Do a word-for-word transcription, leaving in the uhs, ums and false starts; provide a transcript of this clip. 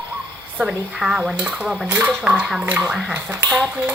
สวัสดีค่ะ วันนี้ครัวบันนี่จะชวนมาทำเมนูอาหารแซ่บๆ